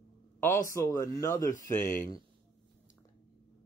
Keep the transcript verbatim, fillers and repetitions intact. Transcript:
Also, another thing.